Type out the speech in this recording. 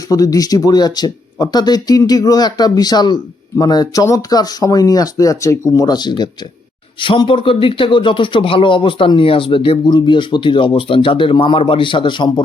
বৃহস্পতির দৃষ্টি পড়ে যাচ্ছে। অর্থাৎ এই তিনটি গ্রহ একটা বিশাল মানে চমৎকার সময় নিয়ে আসতে যাচ্ছে এই কুম্ভ রাশির ক্ষেত্রে। সম্পর্কের দিক থেকেও যথেষ্ট ভালো অবস্থান নিয়ে আসবে দেবগুরু বৃহস্পতির অবস্থান। যাদের মামার বাড়ির সাথে সম্পর্ক